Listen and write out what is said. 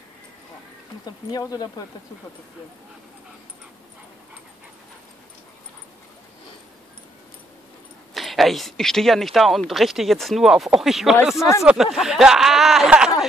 Das muss dann von mir aus oder per Zufall passieren. Ja, ich stehe ja nicht da und richte jetzt nur auf euch oder so, sondern, ja.